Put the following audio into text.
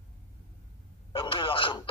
انطلاق.